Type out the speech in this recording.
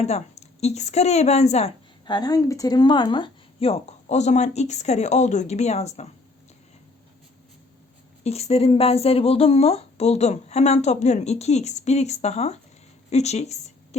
X kareye benzer herhangi bir terim var mı? Yok. O zaman x kare olduğu gibi yazdım. X'lerin benzeri buldum mu? Buldum. Hemen topluyorum. 2x, 1x daha 3x.